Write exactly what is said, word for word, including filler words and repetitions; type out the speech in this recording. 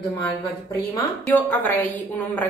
Malva di prima. Io avrei un ombretto.